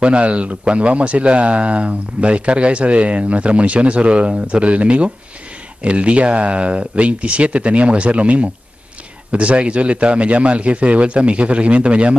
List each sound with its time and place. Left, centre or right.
0.0 s speech: right